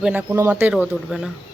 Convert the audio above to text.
না, কোনো মতেই রোদ উঠবে না।